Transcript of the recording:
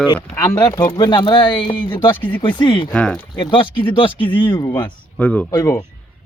আমরা ঠকবেন না, আমরা এই যে 10 কেজি কইছি, হ্যাঁ। এই 10 কেজি 10 কেজি হইব মাছ। হইব। হইব।